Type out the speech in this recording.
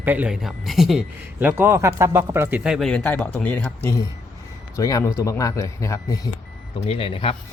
ป๊ะเลยนะครับนี่แล้วก็ครับ sub box ก็เราติดให้บริเวณใต้เบาะตรงนี้นะครับนี่ สวยงามลงตัวมากๆเลยนะครับนี่ตรงนี้เลยนะครับ